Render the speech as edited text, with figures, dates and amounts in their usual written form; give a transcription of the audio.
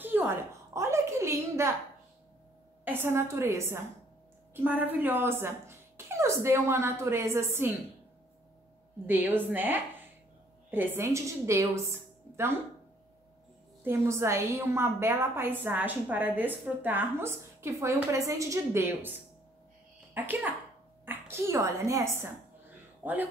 Aqui, olha, olha que linda essa natureza. Que maravilhosa. Quem nos deu uma natureza assim? Deus, né? Presente de Deus. Então, temos aí uma bela paisagem para desfrutarmos, que foi um presente de Deus. Aqui, olha, nessa, olha.